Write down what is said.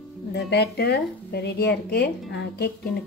இந்த பேட்டர் இப்போ ரெடியாக இருக்குது. நான் கேக் டின்னுக்கு.